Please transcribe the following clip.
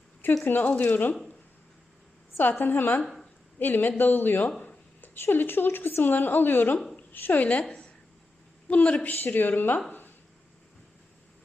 Kökünü alıyorum. Zaten hemen elime dağılıyor. Şöyle şu uç kısımlarını alıyorum. Şöyle bunları pişiriyorum ben.